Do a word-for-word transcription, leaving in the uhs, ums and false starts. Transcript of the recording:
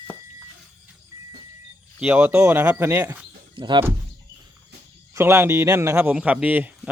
เกียร์ออโต้นะครับคันนี้ นะครับ ช่วงล่างดีแน่นนะครับ ผมขับดี